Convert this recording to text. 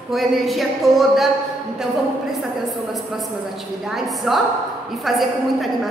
Com a energia toda. Então vamos prestar atenção nas próximas atividades, ó, e fazer com muita animação.